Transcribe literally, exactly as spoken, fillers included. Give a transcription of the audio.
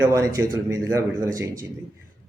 కీరవాణి చేతుల మీదుగా విడుదల చేయించింది.